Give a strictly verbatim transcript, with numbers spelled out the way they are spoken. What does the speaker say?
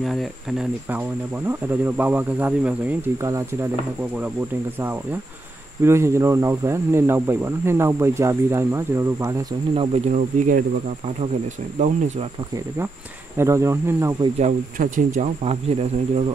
များတဲ့ခဏနေပါဝင်တယ်ပေါ့နော်။အဲ့တော့ကျွန်တော်ပါဝါကစားပြမယ်ဆိုရင်ဒီကာလာချစ်တဲ့နှစ်ကွက်ကိုတော့ပိုတင်ကစားပေါ့ဗျာ။ပြီးလို့ရှိရင်ကျွန်တော်တို့နောက်ဘက်နှစ်နောက်ပိတ်ပေါ့နော်။နှစ်နောက်ပိတ်ကြာပြီးတိုင်းမှာကျွန်တော်တို့ဘာလဲဆိုရင်နှစ်နောက်ပိတ်ကျွန်တော်တို့ပြီးခဲ့တဲ့တစ်ပတ်ကဘာထွက်ခဲ့လဲဆိုရင်သုံးနှစ်ဆိုတာထွက်ခဲ့တယ်ဗျာ။အဲ့တော့ကျွန်တော်နှစ်နောက်ပိတ်ကြာထွက်ချင်းကြောင့်ဘာဖြစ်လဲဆိုရင်ကျွန်တော်တို့